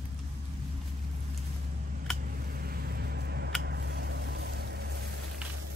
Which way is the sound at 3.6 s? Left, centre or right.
Right.